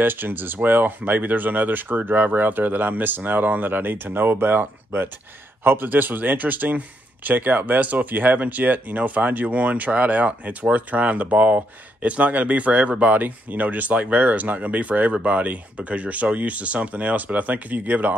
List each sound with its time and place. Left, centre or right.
0.0 s speech: right